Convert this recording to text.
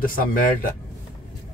Dessa merda.